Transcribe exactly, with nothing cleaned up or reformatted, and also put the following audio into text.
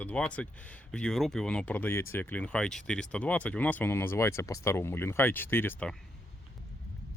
двадцять. В Європі воно продається як Лінхай чотириста двадцять, у нас воно називається по-старому Лінхай чотириста.